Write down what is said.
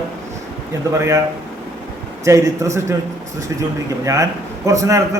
എന്താ പറയുക, ചരിത്രം സൃഷ്ടിച്ചുകൊണ്ടിരിക്കും. ഞാൻ കുറച്ച് നേരത്തെ.